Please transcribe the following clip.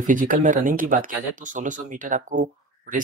Physical में running की बात किया जाए तो 1600 मीटर आपको रेस।